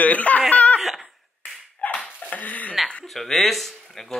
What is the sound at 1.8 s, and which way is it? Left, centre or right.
Dog, left.